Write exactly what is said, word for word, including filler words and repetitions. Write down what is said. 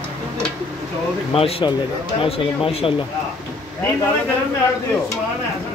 ماشاءاللہ ماشاءاللہ ماشاءاللہ۔ نہیں، نالے گرم ہے، کوئی سامان ہے۔